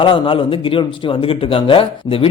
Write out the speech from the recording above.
4வது நாள் வந்து கிரிவலம் சுற்றி வந்துகிட்டு இருக்காங்க. இந்த.